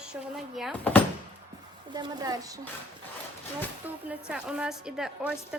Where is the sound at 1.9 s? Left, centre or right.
Centre.